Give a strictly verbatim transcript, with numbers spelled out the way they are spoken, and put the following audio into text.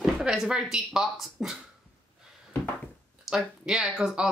Okay, it's a very deep box. Like, yeah, it goes all